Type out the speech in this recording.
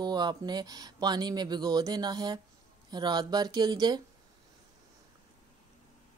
आपने पानी में भिगो देना है रात भर के लिए।